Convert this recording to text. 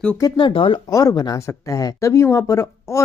कि वो कितना डॉल और बना सकता है। तभी वहाँ पर और